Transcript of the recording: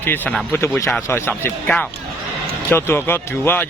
ที่สนามพุทธบูชาซอย 39 เจ้าตัวก็ถือว่า